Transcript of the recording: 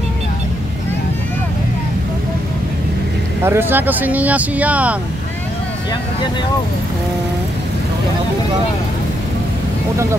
Harusnya kesininya siang. Siang kerja saya, Om. Udah nggak buka. Udah nggak.